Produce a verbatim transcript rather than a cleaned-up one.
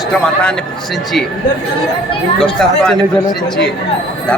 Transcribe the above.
దుష్ట మతాన్ని ప్రశ్నించి, దుష్టత్వాన్ని ప్రశ్నించి.